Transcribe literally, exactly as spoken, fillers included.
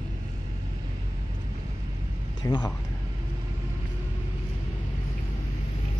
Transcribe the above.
挺好的。